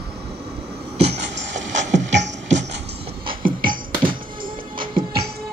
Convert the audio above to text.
(no speech)